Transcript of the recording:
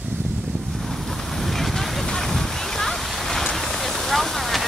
Just roam around.